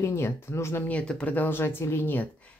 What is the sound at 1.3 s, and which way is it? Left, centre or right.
Speech, left.